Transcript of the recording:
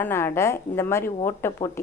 அடை இந்த மாதிரி ஓட்டை போட்டு.